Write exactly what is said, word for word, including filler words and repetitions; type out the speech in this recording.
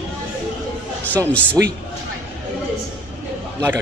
Something sweet. Like a